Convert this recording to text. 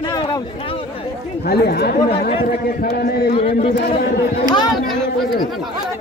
खाली हाथ में हाथ रख के खड़ा नहीं रहिए, एमडी बाबा।